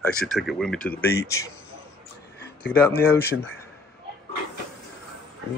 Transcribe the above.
I actually took it with me to the beach. Took it out in the ocean.